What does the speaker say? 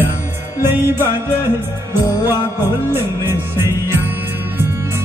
लै बाजै गवा गल लोंनोसै आं।